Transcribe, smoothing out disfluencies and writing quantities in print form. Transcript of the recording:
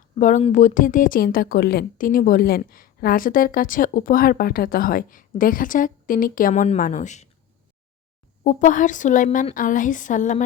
বরং বুদ্ধি দিয়ে চিন্তা করলেন। তিনি বললেন, রাজাদের কাছে উপহার পাঠাতে হয়, দেখা যাক তিনি কেমন মানুষ। উপহার সুলাইমান আলাইহিসসালামের।